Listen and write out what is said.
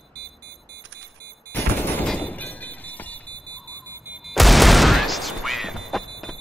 Terrorists win.